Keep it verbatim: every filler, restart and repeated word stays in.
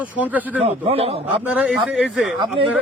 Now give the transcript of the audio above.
সন্ত্রাসীদের মতো। No, no, no. আপনারা এই যে এই যে আপনি আপনারা।